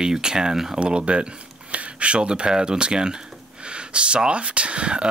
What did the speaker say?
You can a little bit. Shoulder pads, once again, soft.